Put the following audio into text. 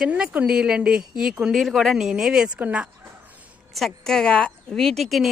చిన్న కుండీలండి. ఈ కుండీలు కూడా నేనే వేసుకున్నా చక్కగా. వీటికి.